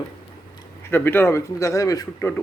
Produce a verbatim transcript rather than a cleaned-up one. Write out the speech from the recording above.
সেটা বেটার হবে, কিন্তু দেখা যাবে সুরটা একটু।